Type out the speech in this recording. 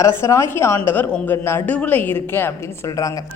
அரசராகி ஆண்டவர் உங்கள் நடுவில் இருக்கேன் அப்படின்னு சொல்கிறாங்க.